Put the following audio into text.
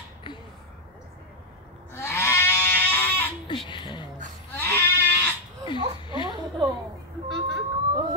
Here she comes. Oh.